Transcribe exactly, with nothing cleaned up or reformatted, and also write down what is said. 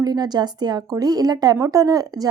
ಜಾಸ್ತಿ ಹಾಕ್ಕೊಳ್ಳಿ, ಇಲ್ಲ ಟೊಮೊಟೊನ.